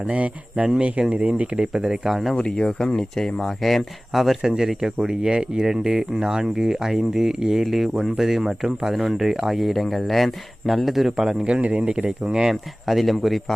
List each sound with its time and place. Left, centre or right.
0.1 s speech: right
1.5 s speech: centre
2.3 s speech: centre
11.4 s speech: right
12.3 s speech: centre
12.9 s speech: centre